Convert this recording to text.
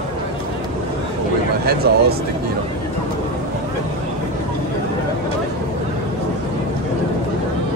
Oh wait, my hands are all sticky now.